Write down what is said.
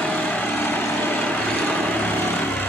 (no speech)